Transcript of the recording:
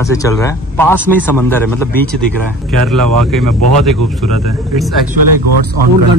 से चल रहा है, पास में ही समंदर है, मतलब बीच दिख रहा है। केरला वाकई में बहुत ही खूबसूरत है। It's actually God's own.